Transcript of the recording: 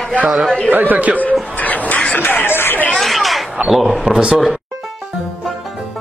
Cara, aí tá aqui, ó. Alô, professor?